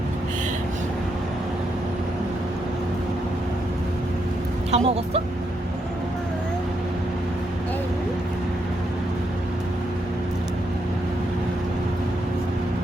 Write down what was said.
다 먹었어?